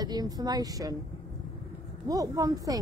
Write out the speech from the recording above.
The information. What one thing